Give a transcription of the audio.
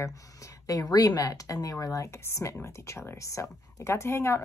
They re-met and they were like smitten with each other. So they got to hang out.